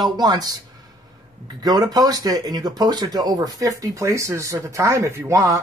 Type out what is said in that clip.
Once, go to post it, and you can post it to over 50 places at a time if you want.